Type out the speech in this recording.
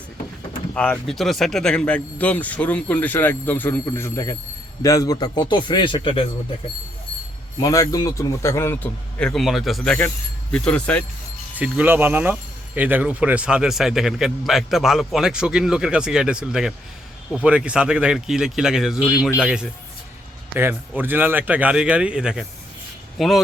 আর ভিতরের সাইডটা দেখেন, একদম শোরুম কন্ডিশন, একদম শোরুম কন্ডিশন। দেখেন ড্যাশবোর্ডটা কত ফ্রেশ একটা ড্যাশবোর্ড, দেখেন মনে হয় একদম নতুন মতো, এখনও নতুন এরকম মনে হইতেছে। দেখেন ভিতরের সাইড সিটগুলো বানানো। এই দেখেন উপরে ছাদের সাইড দেখেন, একটা ভালো অনেক শৌখিন লোকের কাছে গাড়িটা ছিল। দেখেন উপরে কি ছাদে দেখেন কি কি লাগাইছে, জুড়ি মুড়ি লাগাইছে। দেখেন অরিজিনাল একটা গাড়ি। এই দেখেন কোনো।